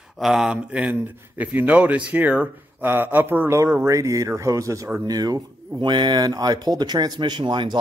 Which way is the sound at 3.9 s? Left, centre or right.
Right.